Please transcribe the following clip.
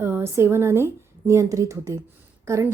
सेवनाने नियंत्रित होते. कारण.